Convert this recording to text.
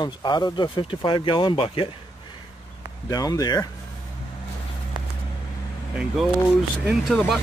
Comes out of the 55-gallon bucket down there and goes into the bucket.